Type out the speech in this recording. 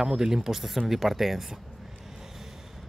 Dell'impostazione di partenza.